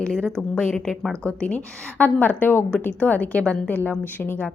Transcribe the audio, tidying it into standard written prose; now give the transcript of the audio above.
ಹೇಳಿದರೆ ತುಂಬ ಇರಿಟೇಟ್ ಮಾಡ್ಕೋತೀನಿ. ಅದು ಮರ್ತೇ ಹೋಗ್ಬಿಟ್ಟಿತ್ತು. ಅದಕ್ಕೆ ಬಂದೆಲ್ಲ ಮಿಷಿನಿಗೆ.